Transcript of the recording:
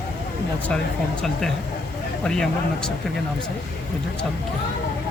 बहुत सारे फॉर्म चलते हैं और ये हम लोग नक्षत्र के नाम से प्रोजेक्ट चालू किया है।